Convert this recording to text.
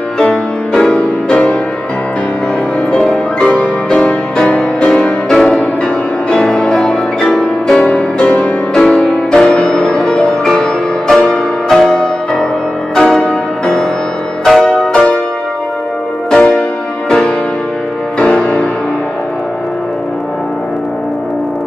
(no speech)